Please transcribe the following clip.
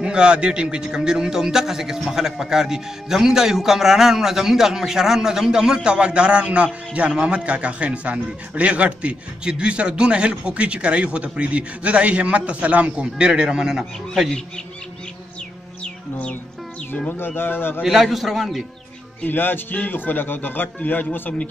مونږ دې ټیم کې چې کوم دی، نو مونږ ته هم دقسې قسمه خلک پکار دي. زمونږ د حکمرانانو نه، زمونږ د مشرانو نه، زمونږ د ملک د واکدارانو نه جان محمد کاکا ښه انسان دی، ډېر غټ دی چې دوی سره دونه هیلپ خو کوي چې کرایي خو ته پرېږدي. زه د هغې همت ته سلام کوم. ډېره ډېره مننه. ښه جي. نو زمونږ دا علاج اوس روان دی؟ علاج کېږي، خو لکه د غټ علاج اوس هم نه.